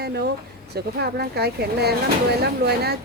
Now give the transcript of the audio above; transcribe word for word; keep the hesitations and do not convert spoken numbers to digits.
นก สุขภาพร่างกายแข็งแรงร่ำรวยร่ำรวยนะ